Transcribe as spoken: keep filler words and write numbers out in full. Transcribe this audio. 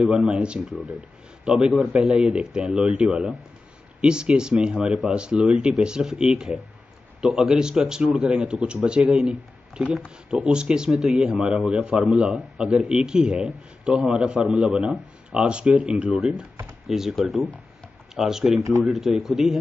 One minus included. तो अब एक बार पहला ये देखते हैं लॉयल्टी वाला। इस केस में हमारे पास लॉयल्टी पे सिर्फ एक है, तो अगर इसको एक्सक्लूड करेंगे तो कुछ बचेगा ही नहीं, ठीक है। तो उस केस में तो ये हमारा हो गया फार्मूला, अगर एक ही है तो हमारा फार्मूला बना R square included is equal to R square included तो ये खुद ही है।